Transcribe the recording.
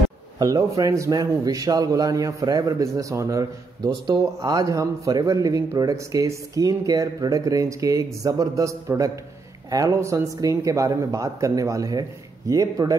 Hello friends, मैं हूं Vishal Golaniya, forever business owner. दोस्तों, आज हम forever living products के skin care product range के एक ज़बरदस्त product yellow sunscreen के बारे में बात करने वाले हैं। ये प्रोडक्ट